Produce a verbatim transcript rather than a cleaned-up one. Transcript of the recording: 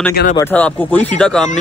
उन्होंने कहना, बैठा आपको कोई सीधा काम नहीं।